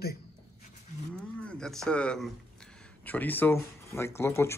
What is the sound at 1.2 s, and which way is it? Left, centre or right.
Speech, centre.